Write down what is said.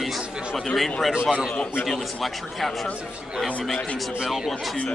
But the main bread and butter of what we do is lecture capture, and we make things available to